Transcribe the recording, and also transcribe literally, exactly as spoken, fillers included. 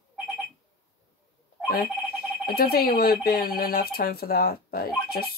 Eh, I don't think it would have been enough time for that, but just.